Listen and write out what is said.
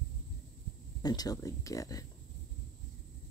until they get it.